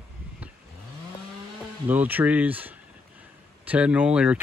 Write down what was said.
Little trees. Ted and Ole are